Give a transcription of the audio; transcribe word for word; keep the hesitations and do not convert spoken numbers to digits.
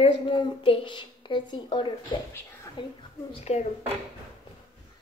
There's one fish. There's the other fish. I'm scared of him.